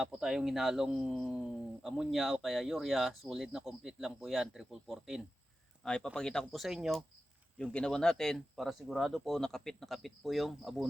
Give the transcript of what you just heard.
Po tayong hinalong ammonia o kaya urea, solid na complete lang po yan, 114. Ay, ipapakita ko po sa inyo yung ginawa natin para sigurado po nakapit na kapit po yung abono.